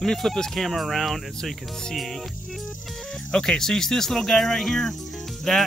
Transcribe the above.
Let me flip this camera around and so you can see. Okay, so you see this little guy right here? That